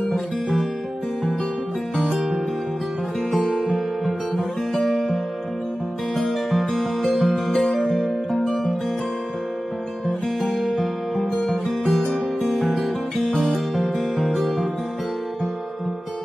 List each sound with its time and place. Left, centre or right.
0.1 s music: centre
2.0 s music: centre
3.7 s music: centre
10.4 s music: centre